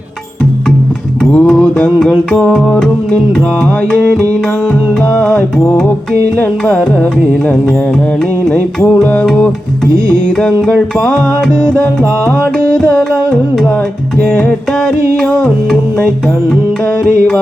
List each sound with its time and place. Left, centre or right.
1.3 s music: centre
5.1 s music: centre
6.3 s music: left
9.2 s music: centre
12.8 s music: left